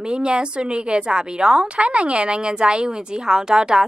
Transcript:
မေးမြန်းဆွေးနွေးခဲ့ကြပြီးတော့ ထိုင်းနိုင်ငံနိုင်ငံခြားရေးဝန်ကြီးဟောင်းဒေါက်တာ